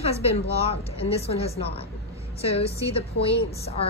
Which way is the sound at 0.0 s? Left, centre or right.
Centre.